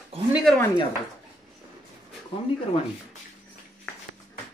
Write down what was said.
Com नहीं करवानी आपको, कॉम नहीं करवानी।